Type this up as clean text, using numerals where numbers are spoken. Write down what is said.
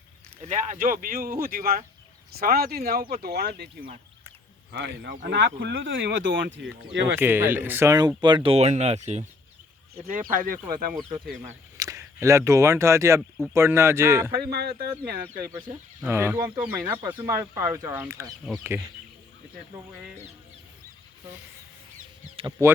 એટલે આ જો બીજું શું થયું, મારે સણ હતી ને ઉપર ધોવાણ જ નહીં થયું મારે. હા, એના અને આ ખુલ્લું હતું ને એમાં ધોવાણ થયું એ વસ્તુ ફાયદો એટલે સણ ઉપર ધોવણ ના થયું. એટલે એ ફાયદો એક વધારે મોટો થયો મારે. એટલે આ ધોવાણ થવાથી આ ઉપરના જે હા, ફરી મારે તરત મહેનત કરવી પડશે. પેલું આમ તો મહિના પછી મારે પાળું ચડવાનું થાય. એટલે એટલું એ. આ પોચ.